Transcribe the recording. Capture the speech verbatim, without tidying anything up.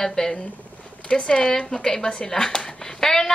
eleven. Kasi magkaiba sila. Pero